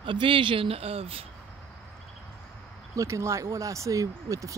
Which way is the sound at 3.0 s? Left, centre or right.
Right.